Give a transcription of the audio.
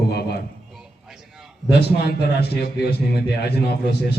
ખૂબ આભાર. 10મા આંતરરાષ્ટ્રીય યોગ દિવસ નિમિત્તે આજનો આપણો સેશન.